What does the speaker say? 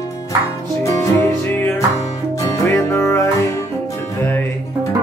Seems easier than waiting around today.